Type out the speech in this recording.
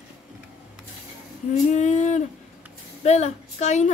Bella, Kain.